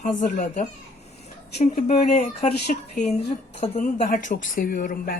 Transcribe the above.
Hazırladım. Çünkü böyle karışık peynirin tadını daha çok seviyorum ben.